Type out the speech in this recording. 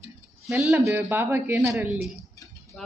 ಮೆಲ್ಲ ಬಾಬಾ ಕೇನರಲ್ಲಿ.